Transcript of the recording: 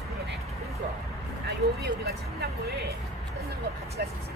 그러네. 그러니까. 아, 요 위에 우리가 참나물 뜯는 거 같이.